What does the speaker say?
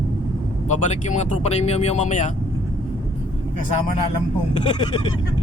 Babalik yung mga tropa na yung Miao Miao mamaya. Kasama na lampong.